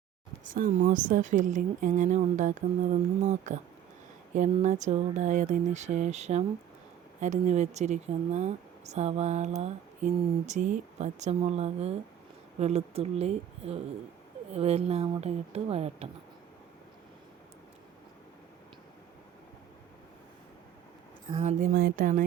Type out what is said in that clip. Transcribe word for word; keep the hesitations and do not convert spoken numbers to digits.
Samosa filling എങ്ങനെ ഉണ്ടാക്കുന്നതെന്ന് നോക്കാം. എണ്ണ ചൂടായതിന് ശേഷം അരിഞ്ഞു വച്ചിരിക്കുന്ന സവാള, ഇഞ്ചി, പച്ചമുളക്, വെളുത്തുള്ളി ഇവയെല്ലാം കൂടെ ഇട്ട് വഴറ്റണം. ആദ്യമായിട്ടാണ്.